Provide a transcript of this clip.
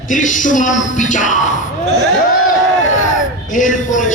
দৃশ্যমান বিচার। এরপরে।